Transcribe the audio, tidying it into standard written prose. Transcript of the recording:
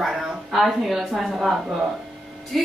Right now. I think it looks nice like that, but... Do you